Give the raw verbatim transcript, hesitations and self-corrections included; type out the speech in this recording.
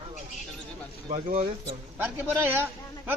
बाकी बाकी बोरा या.